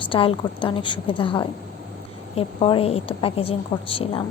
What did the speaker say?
Style করতে অনেক সুবিধা হয়। এরপরে এই তো প্যাকেজিং করছিলাম।